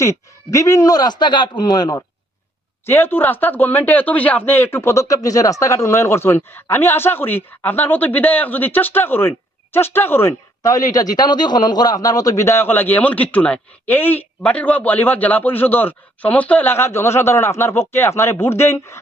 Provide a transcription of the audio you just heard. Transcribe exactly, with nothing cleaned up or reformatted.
বিভিন্ন রাস্তাঘাট উন্নয়নের। যেহেতু রাস্তাত গভর্নমেন্টে এত বেশি আপনি একটু পদক্ষেপ নিছে, রাস্তাঘাট উন্নয়ন করছেন, আমি আশা করি আপনার মতো বিধায়ক যদি চেষ্টা করেন চেষ্টা করেন তাহলে এটা জিতা নদী খনন করা আপনার মতো বিধায়ক লাগে এমন কিচ্ছু নাই। এই ভাটিরগোয়া বোয়ালিভাট জেলা পরিষদর সমস্ত এলাকার জনসাধারণ আপনার পক্ষে, আপনারে ভোট দেন।